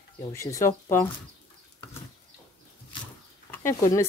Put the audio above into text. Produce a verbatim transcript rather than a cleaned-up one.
Jew xi soppa. Inkun.